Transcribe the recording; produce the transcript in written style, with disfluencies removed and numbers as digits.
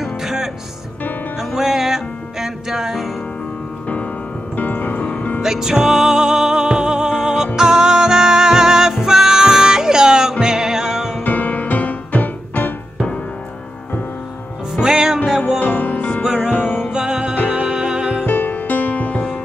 Cursed and wept and died. They told all the fine young men of when their wars were over.